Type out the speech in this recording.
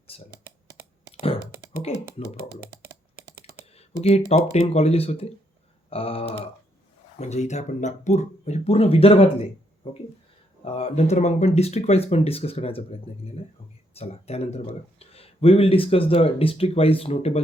चला, okay, no problem. Okay, हे top 10 colleges होते. म्हणजे इथे आपण नागपूर म्हणजे पूर्ण विदर्भातले. ओके, नंतर मग आपण डिस्ट्रिक्ट वाईज पण डिस्कस करण्याचा प्रयत्न केलेला आहे. ओके, चला, त्यानंतर बघा, we will discuss the district wise notable.